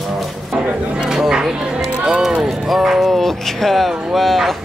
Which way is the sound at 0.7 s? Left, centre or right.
Right.